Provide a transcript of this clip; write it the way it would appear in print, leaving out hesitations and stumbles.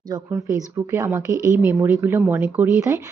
যখন ফেসবুকে আমাকে এই মেমোরিগুলো মনে করিয়ে দেয়।